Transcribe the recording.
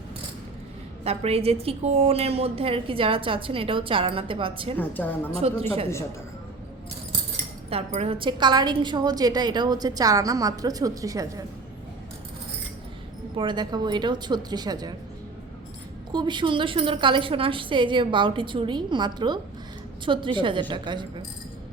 তারপরে এই যে ত্রিকোণের মধ্যে আর কি যারা চাচ্ছেন, এটাও 4 আনাতে পাচ্ছেন। হ্যাঁ, 4 আনা, মাত্র 36,000। 36,000 টাকা। তারপরে হচ্ছে কালারিং সহ যেটা, এটাও হচ্ছে 4 আনা, মাত্র 36,000। পরে দেখাবো, এটাও 36,000। খুব সুন্দর সুন্দর কালেকশন আসছে। এই যে বাউটি চুড়ি মাত্র 36,000 টাকা আসবে।